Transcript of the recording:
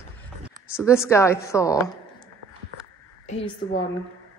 So this guy, Thor, he's the one.